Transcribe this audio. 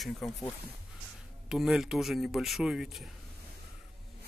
Очень комфортно. Туннель тоже небольшой, видите.